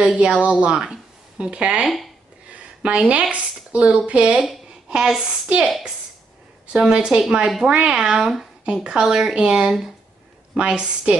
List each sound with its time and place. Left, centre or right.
0.2 s speech: right
2.5 s a sound: right
3.1 s a woman's voice: right
5.7 s a woman's voice: centre
6.7 s a woman's voice: centre